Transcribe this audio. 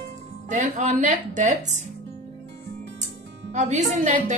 Then our neck depth, I'll be using neck depth.